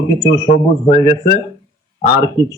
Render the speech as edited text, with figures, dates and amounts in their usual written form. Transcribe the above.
কিছু সবুজ হয়ে গেছে আর কিছু।